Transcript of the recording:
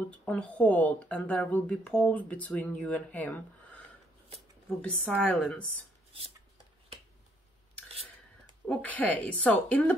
On hold, and there will be pause between you and him. Will be silence. Okay, so in the